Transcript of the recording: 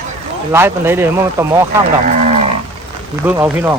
หลายปานใดเด้ มันปลาหมอคางดำ นี่เบิ่งเอาพี่น้อง